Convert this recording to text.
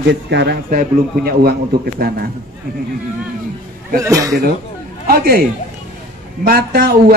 Sampai sekarang saya belum punya uang untuk ke sana. Kasihan dulu. Oke. Mata uang.